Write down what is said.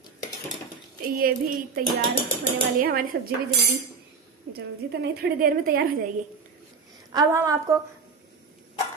ये भी तैयार होने वाली है हमारी सब्जी भी, जल्दी जल्दी तो नहीं, थोड़ी देर में तैयार हो जाएगी। अब हम आपको।